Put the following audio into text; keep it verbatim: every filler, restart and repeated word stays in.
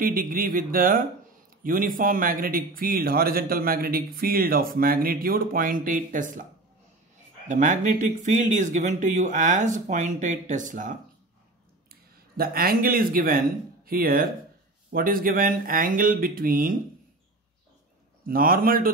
Degree with the uniform magnetic field, horizontal magnetic field of magnitude zero point eight Tesla. The magnetic field is given to you as zero point eight Tesla. The angle is given here. What is given? Angle between normal to